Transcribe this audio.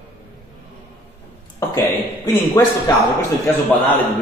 Ok? Quindi in questo caso, questo è il caso banale di